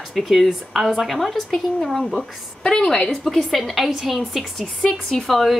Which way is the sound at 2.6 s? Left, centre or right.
Left.